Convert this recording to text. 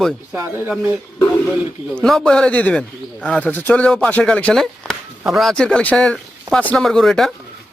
Sir, এটা আপনি 90 হলে বিক্রি করবেন। 90 হলে দিয়ে দিবেন। আচ্ছা আচ্ছা, চলে যাবো পাশের কালেকশনে। আপনার আজকের কালেকশনের 5 নম্বর গরু এটা।